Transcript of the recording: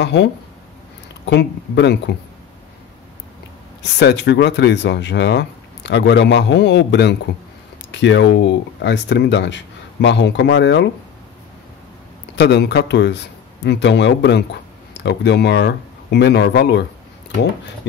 Marrom com branco, 7,3, ó, já. Agora é o marrom ou o branco, que é a extremidade. Marrom com amarelo, tá dando 14. Então é o branco, é o que deu o menor valor, tá bom?